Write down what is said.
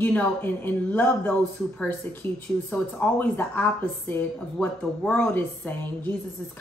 And love those who persecute you. So it's always the opposite of what the world is saying. Jesus is